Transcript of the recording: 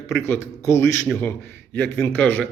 Приклад колишнього, як він каже,